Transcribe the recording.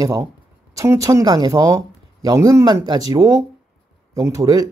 청천강에서 영흥만까지로 영토를